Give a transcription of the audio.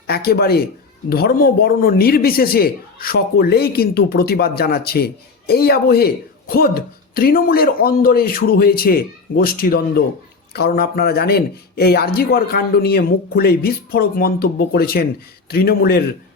একেবারে ধর্ম বর্ণ নির্বিশেষে সকলেই কিন্তু প্রতিবাদ জানাচ্ছে। এই আবহে খোদ তৃণমূলের অন্দরে শুরু হয়েছে গোষ্ঠীদ্বন্দ্ব। কারণ আপনারা জানেন, এই আরজিকর কাণ্ড নিয়ে মুখ খুলেই বিস্ফোরক মন্তব্য করেছেন তৃণমূলের।